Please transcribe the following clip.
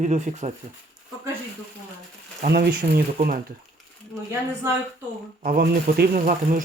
Відеофіксація. Покажіть документи. А навіщо мені документи? Ну, я не знаю, хто ви. А вам не потрібно знати, ми вже.